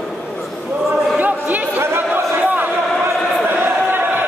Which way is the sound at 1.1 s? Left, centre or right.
Right.